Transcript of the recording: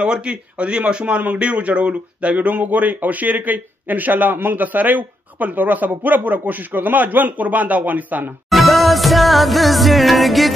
ورکړي او د دې ماشومانو موږ ډېر وژړولو. دا ویډیو مو وګورئ او شیر کړئ. انشاءالله موږ د سره یو، خپل تر وسه به پوره پوره کوشش کوو. زما ژوند قربان د افغانستان نه. دا ساده زړګي.